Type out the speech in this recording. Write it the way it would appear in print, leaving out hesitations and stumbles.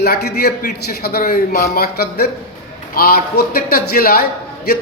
লাঠি দিয়ে পিটছে সাধারণ মাস্টারদের। আর প্রত্যেকটা জেলায় যে